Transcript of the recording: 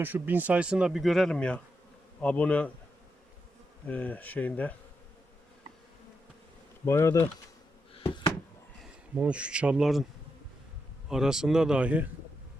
Şu 1000 sayısını da bir görelim ya. Abone şeyinde. Bayağı da şu çamların arasında dahi.